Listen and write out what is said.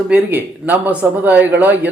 ಮೇರೆಗೆ ನಮ್ಮ ಸಮುದಾಯಗಳ.